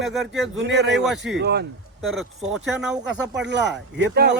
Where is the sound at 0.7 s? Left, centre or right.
Right.